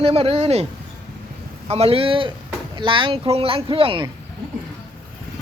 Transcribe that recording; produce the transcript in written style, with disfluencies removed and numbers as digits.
นี่มารื้อนี่ เอามารื้อล้างโครงล้างเครื่องนี่